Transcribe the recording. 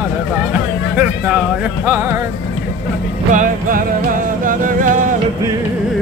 About your heart, but about the reality.